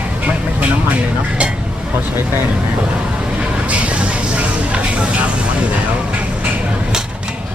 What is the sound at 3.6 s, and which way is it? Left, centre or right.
Vehicle, right.